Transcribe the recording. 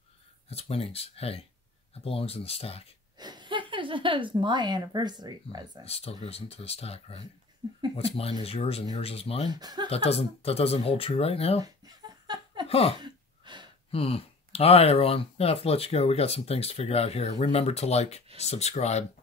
That's winnings. Hey, that belongs in the stack. That is my anniversary present. It still goes into the stack, right? What's mine is yours and yours is mine. That doesn't hold true right now. Huh. All right, everyone. I have to let you go. We got some things to figure out here. Remember to like, subscribe.